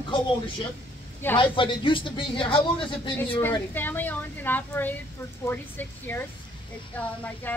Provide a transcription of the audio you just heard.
Co-ownership, Yes. Right? But it used to be here. How long has it been here already? It's been family owned and operated for 46 years. My dad.